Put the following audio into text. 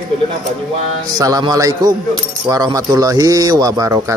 Assalamualaikum warahmatullahi wabarakatuh.